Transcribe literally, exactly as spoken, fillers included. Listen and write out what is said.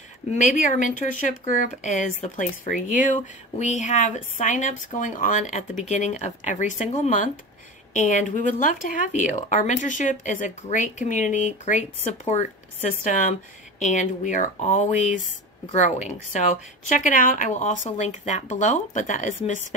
Maybe our mentorship group is the place for you. We have signups going on at the beginning of every single month, and we would love to have you. Our mentorship is a great community, great support system, and we are always growing. So check it out. I will also link that below, but that is Misfit.